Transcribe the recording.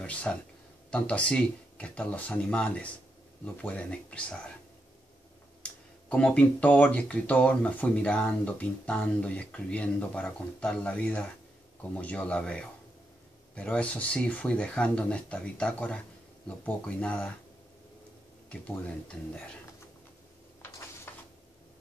Universal, tanto así que hasta los animales lo pueden expresar. Como pintor y escritor me fui mirando, pintando y escribiendo para contar la vida como yo la veo. Pero eso sí, fui dejando en esta bitácora lo poco y nada que pude entender.